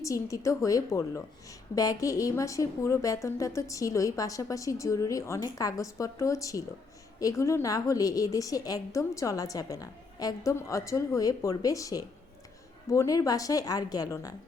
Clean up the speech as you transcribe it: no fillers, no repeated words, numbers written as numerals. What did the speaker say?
চিন্তিত হয়ে পড়ল। ব্যাগে এই মাসের পুরো বেতনটা তো ছিলই, পাশাপাশি জরুরি অনেক কাগজপত্রও ছিল। এগুলো না হলে এদেশে একদম চলা যাবে না, একদম অচল হয়ে পড়বে সে। বোনের বাসায় আর গেল না।